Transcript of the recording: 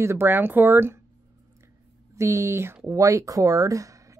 The brown cord, the white cord,